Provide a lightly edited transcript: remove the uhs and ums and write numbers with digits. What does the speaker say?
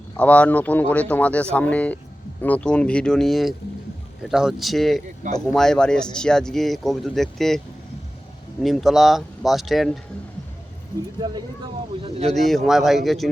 আবার নতুন করে তোমাদের সামনে নতুন ভিডিও নিয়ে। এটা হচ্ছে হুমায়ুন বাড়ি এসেছি আজকে কবিতা দেখতে, নিমতলা বাস স্ট্যান্ড। যদি হুমায়ুন ভাইকে।